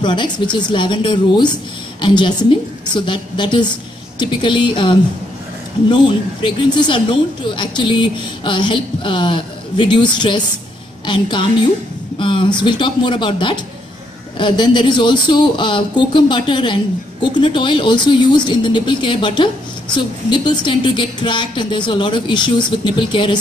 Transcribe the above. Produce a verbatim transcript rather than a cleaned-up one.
Products, which is lavender, rose, and jasmine. So that, that is typically um, known. Fragrances are known to actually uh, help uh, reduce stress and calm you. Uh, so we'll talk more about that. Uh, then there is also uh, kokum butter and coconut oil also used in the nipple care butter. So nipples tend to get cracked and there's a lot of issues with nipple care.